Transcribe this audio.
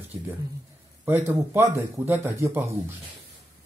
Тебя. Поэтому падай куда-то, где поглубже.